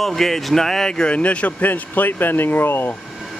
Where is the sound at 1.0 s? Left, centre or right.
Left.